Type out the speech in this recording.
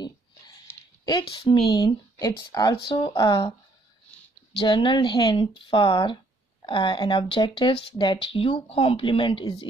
It's mean it's also a general hint for an objectives that U complement is